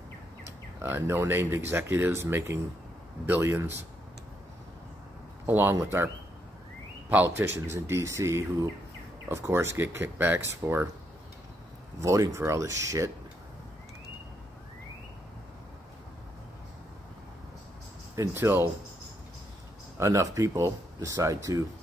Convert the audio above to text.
No named executives making billions, along with our politicians in D.C. who, of course, get kickbacks for voting for all this shit. Until enough people decide to